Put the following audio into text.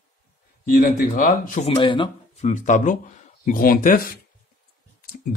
هي l'intégrale، شوفوا معايا هنا في ال tableau، grand F.